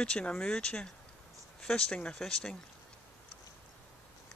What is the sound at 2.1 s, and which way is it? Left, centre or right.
Speech, centre.